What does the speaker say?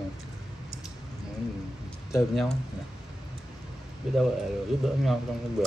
Mình chơi với nhau, biết đâu lại giúp đỡ nhau trong công việc.